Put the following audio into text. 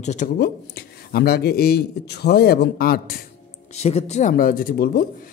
চেষ্টা করব। আমরা আগে এই 6 এবং 8, সেক্ষেত্রে আমরা যেটি বলবো।